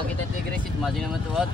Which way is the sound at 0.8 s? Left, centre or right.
Centre.